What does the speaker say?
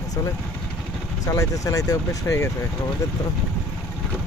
আসলে চালাইতে চালাইতে অভ্যেস হয়ে গেছে আমাদের তো।